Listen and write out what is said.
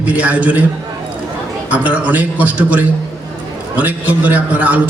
আয়োজনে আপনারা অনেক কষ্ট করে অনেকক্ষণ ধরে আপনারা আলোচনা।